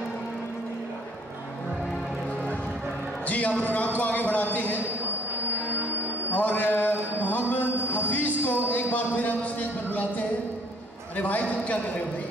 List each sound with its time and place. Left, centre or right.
3.3 s a man's voice: left
6.3 s a man's voice: left